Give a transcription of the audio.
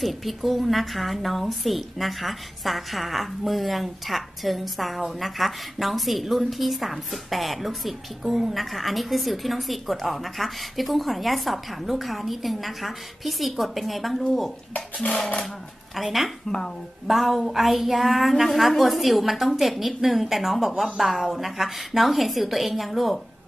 ศิษย์พี่กุ้งนะคะ น้องสินะคะ สาขาเมืองฉะเชิงเทรานะคะ น้องสิรุ่นที่ 38 ลูกศิษย์พี่กุ้งนะคะ อันนี้คือสิวที่น้องสิกดออกนะคะ พี่กุ้งขออนุญาตสอบถามลูกค้านิดนึงนะคะ พี่สิกดเป็นไงบ้างลูก เบาค่ะ อะไรนะ เบา เบาไอยานะคะ กดสิวมันต้องเจ็บนิดนึง แต่น้องบอกว่าเบานะคะ น้องเห็นสิวตัวเองยังลูก